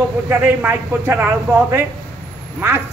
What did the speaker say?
প্রচারে মাইক প্রচার আরম্ভ হবে। মাস্ক।